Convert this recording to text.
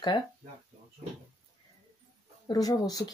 Różową sukienkę.